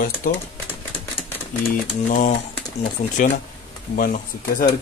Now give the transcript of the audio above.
Esto y no funciona. Bueno, si quieres saber